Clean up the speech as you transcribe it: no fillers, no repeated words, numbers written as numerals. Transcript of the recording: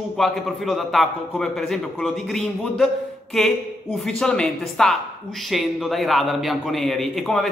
Qualche profilo d'attacco, come per esempio quello di Greenwood, che ufficialmente sta uscendo dai radar bianconeri e come avete